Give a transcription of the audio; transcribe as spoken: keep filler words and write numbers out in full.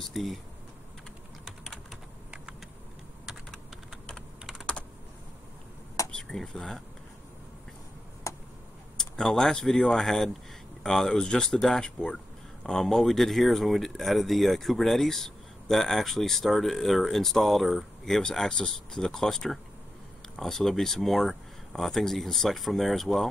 The screen for that. Now, last video I had, uh, it was just the dashboard. Um, what we did here is when we added the uh, Kubernetes, that actually started or installed or gave us access to the cluster. Uh, so there'll be some more uh, things that you can select from there as well.